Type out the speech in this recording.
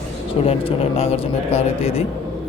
చూడండి చూడండి, నాగార్జున గారి కార్ అయితే ఇది.